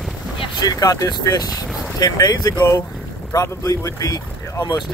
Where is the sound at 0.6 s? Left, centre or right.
Left.